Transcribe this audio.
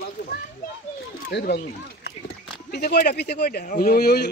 এই বাজবো। পিছে কয়টা, পিছে কয়টা? ওই।